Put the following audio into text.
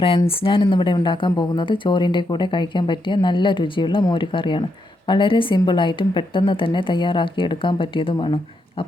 Friends, ഞാനിന്നിവിടെ ഉണ്ടാക്കാൻ പോകുന്നത് ചോറിന്റെ കൂടെ കഴിക്കാൻ പറ്റിയ നല്ല രുചിയുള്ള മോരുകറിയാണ്. വളരെ സിമ്പിളായിട്ടും പെട്ടെന്ന് തന്നെ തയ്യാറാക്കിയെടുക്കാൻ പറ്റിയതുമാണ്.